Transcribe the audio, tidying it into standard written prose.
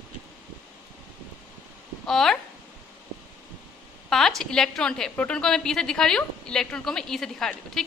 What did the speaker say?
और 5 इलेक्ट्रॉन थे। प्रोटॉन को मैं P से दिखा रही हूँ, इलेक्ट्रॉन को मैं E से दिखा रही हूँ, ठीक।